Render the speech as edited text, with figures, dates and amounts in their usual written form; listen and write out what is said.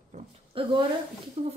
Pronto. Agora, o que é que eu vou